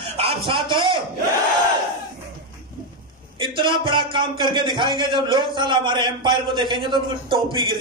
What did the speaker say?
आप साथ हो? इतना बड़ा काम करके दिखाएंगे, जब लोग साला हमारे एम्पायर को देखेंगे तो उनकी टोपी गिर।